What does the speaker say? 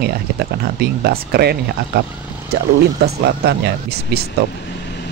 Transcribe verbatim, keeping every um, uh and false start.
Ya. Kita akan hunting bus keren ya, akap jalur lintas selatan ya, bis-bis top.